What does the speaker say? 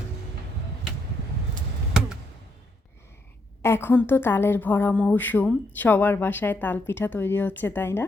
এখন তো তালের ভরা মৌসুম, সবার বাসায় তাল পিঠা তৈরি হচ্ছে, তাই না?